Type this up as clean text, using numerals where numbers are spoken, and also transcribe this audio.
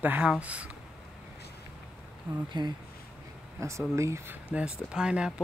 The house. Okay. That's a leaf. That's the pineapple.